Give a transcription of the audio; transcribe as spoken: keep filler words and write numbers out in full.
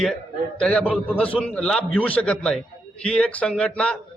त्याच्यापासून लाभ घेऊ शकत नाही. ही एक संघटना.